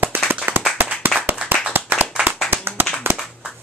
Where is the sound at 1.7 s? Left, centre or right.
Right.